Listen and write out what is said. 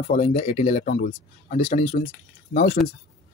Following the 18 electron rules. Understanding, students? Now students,